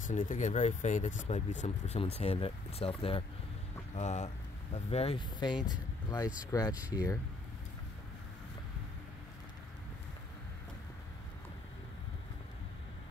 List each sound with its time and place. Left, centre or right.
0.0 s speech: left; by 6.7 s centre
6.7 s speech: centre